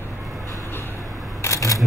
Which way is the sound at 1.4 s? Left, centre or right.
Left.